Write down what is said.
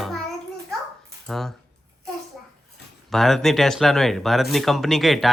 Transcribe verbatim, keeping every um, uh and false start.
ભારતની કહું? હા. ટેસ્લા. ભારતની ટેસ્લા નો, ભારતની કંપની કઈ?